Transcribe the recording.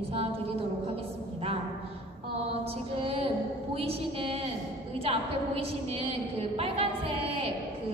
인사드리도록 하겠습니다. 지금 보이시는 의자 앞에 보이시는 그 빨간색 그